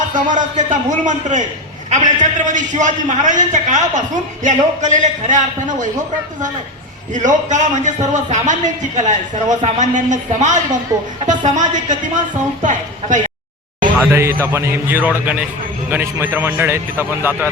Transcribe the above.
समरसतेचा मूलमंत्र आहे. आपल्या छत्रपती शिवाजी महाराजांच्या काळापासून या लोककलेले खऱ्या अर्थानं वैभव प्राप्त झालंय. ही लोककला म्हणजे सर्वसामान्यांची कला आहे. सर्वसामान्यांना समाज बनतो. आता समाज एक गतिमान संस्था आहे. आता आता इथं पण MG road Ganesh Ganesh मित्र मंडळ आहे, तिथं पण जातोय.